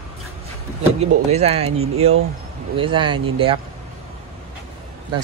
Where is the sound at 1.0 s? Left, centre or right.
Centre.